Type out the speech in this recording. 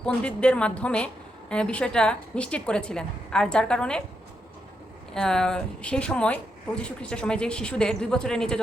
পণ্ডিতদের মাধ্যমে বিষয়টা নিশ্চিত করেছিলেন। আর যার কারণে সেই সময় প্রভু যীশু খ্রিস্টের সময় যে শিশুদের 2 বছরের নিচে।